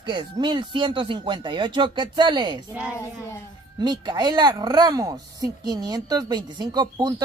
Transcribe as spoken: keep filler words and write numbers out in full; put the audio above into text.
Que es mil ciento cincuenta y ocho quetzales. Gracias. Micaela Ramos, quinientos veinticinco punto.